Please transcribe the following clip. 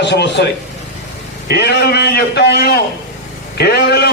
వస్తుంది. ఈరోజు మేము చెప్తా ఉన్నాం, కేవలం.